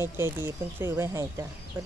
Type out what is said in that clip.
ใจดีเพิ่นซื้อไว้ให้จ้ะเพิ่น